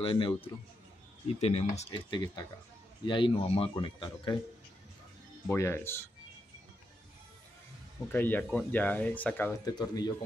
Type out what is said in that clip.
Neutro y tenemos este que está acá. Y ahí nos vamos a conectar, ¿ok? Voy a eso. Ok, ya he sacado este tornillo.